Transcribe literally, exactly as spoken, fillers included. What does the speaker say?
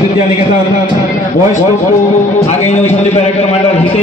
ବିଦ୍ୟା Niketan boys ଗ୍ରୁପକୁ ଆଗେଇ ନେଉଛନ୍ତି parade commander.